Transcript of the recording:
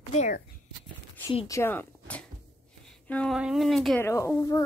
There. She jumped. Now I'm gonna get over.